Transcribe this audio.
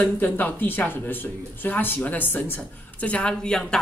深根到地下水的水源，所以它喜欢在深层，再加上力量大。